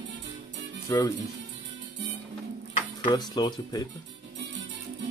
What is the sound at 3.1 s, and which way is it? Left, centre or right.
Speech, centre.